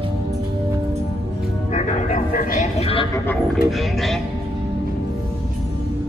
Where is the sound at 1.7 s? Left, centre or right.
Left.